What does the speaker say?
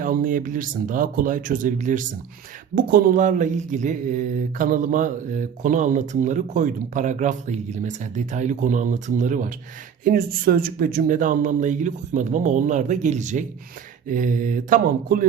Anlayabilirsin, daha kolay çözebilirsin. Bu konularla ilgili kanalıma konu anlatımları koydum. Paragrafla ilgili mesela detaylı konu anlatımları var. Henüz sözcük ve cümlede anlamla ilgili koymadım ama onlar da gelecek. Tamam.